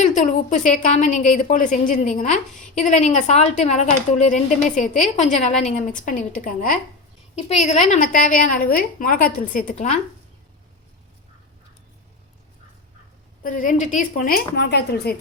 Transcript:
தூள் உப்பு சேர்க்காம நீங்கள் இது போல் செஞ்சுருந்தீங்கன்னா இதில் நீங்கள் சால்ட்டு மிளகாய் தூள் ரெண்டுமே சேர்த்து கொஞ்சம் நல்லா நீங்கள் மிக்ஸ் பண்ணி விட்டுக்கோங்க. இப்போ இதில் நம்ம தேவையான அளவு மிளகாத்தூள் சேர்த்துக்கலாம். ஒரு 2 டீஸ்பூனு மிளகாத்தூள்.